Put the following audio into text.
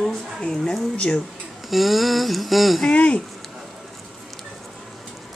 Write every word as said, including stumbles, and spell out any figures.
Ain't no joke. Mm-hmm. They ain't.